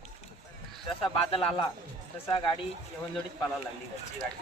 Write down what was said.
जसा बादल आला तसा गाडी येऊन जोडीच पालायला लागली घरची गाडी.